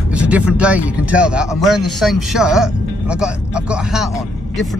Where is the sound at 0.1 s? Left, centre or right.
Centre.